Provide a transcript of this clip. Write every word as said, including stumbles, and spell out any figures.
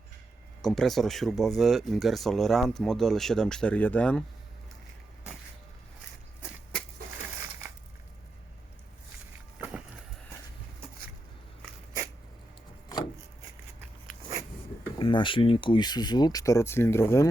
Kompresor śrubowy Ingersoll Rand model siedem cztery jeden. Na silniku Isuzu czterocylindrowym.